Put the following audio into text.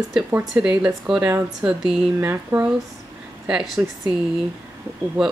Listed for today. Let's go down to the macros to actually see what